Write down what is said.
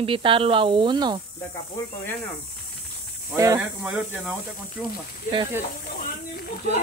Invitarlo a uno. De Acapulco viene. Oiga, bien, como yo, tiene otra con chusma. Yo.